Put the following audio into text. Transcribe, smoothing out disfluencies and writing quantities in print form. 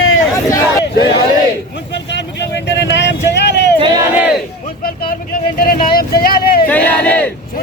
Municipal కార్మికులకు వెంటనే న్యాయం చేయాలి. మున్సిపల్ కార్మికులకు వెంటనే న్యాయం చేయాలి.